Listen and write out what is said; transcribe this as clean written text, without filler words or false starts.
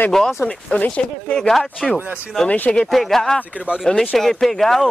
Negócio, eu nem cheguei a pegar, tio. Eu nem cheguei a pegar. Eu nem cheguei a pegar, ô.